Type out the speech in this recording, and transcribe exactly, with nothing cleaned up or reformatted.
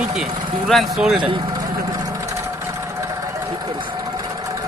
के तुरंत सोल्ड।